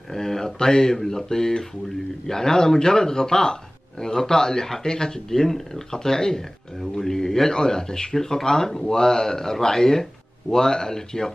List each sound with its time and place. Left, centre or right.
0.1 s speech: centre
5.3 s speech: centre